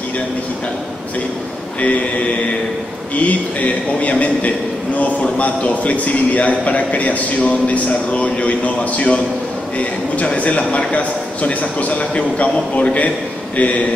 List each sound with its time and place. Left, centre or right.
3.2 s a man's voice: left